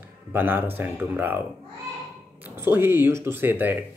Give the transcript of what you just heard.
Banaras and Dumraon. So he used to say that